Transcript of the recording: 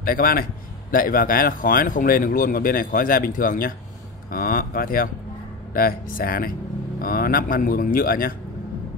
Đây các bác này, đậy vào cái là khói nó không lên được luôn, còn bên này khói ra bình thường nhá. Đó, các bác thấy không? Đây, xả này. Đó, nắp ngăn mùi bằng nhựa nhá.